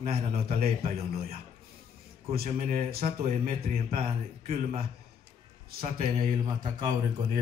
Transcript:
Nähdä noita leipäjonoja. Kun se menee satojen metrien päähän kylmä, sateinen ilma tai aurinkoinen.